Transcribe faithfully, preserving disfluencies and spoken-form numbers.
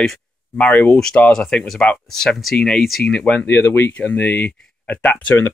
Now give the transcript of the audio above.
Mario All-Stars, I think, was about seventeen, eighteen it went the other week, and the adapter and the